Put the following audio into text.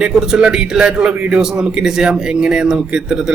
ഇതിനെക്കുറിച്ചുള്ള ഡീറ്റെയിൽ ആയിട്ടുള്ള വീഡിയോസ് നമുക്ക് ഇനി ചെയ്യാം. എങ്ങനെ നമുക്ക് ഇത്തരത്തിൽ.